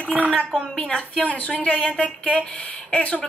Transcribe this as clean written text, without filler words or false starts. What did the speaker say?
Tiene una combinación en sus ingredientes que es un